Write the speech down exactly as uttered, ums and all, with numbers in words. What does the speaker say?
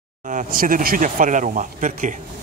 Siete riusciti a fare la Roma, perché?